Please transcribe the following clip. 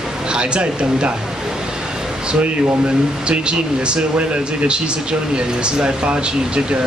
还在等待。所以我们最近也是为了这个70周年，也是在发起这个。